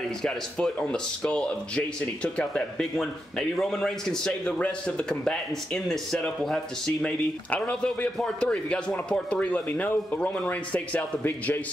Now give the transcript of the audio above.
He's got his foot on the skull of Jason. He took out that big one. Maybe Roman Reigns can save the rest of the combatants in this setup. We'll have to see maybe. I don't know if there'll be a part 3. If you guys want a part 3, let me know. But Roman Reigns takes out the big Jason.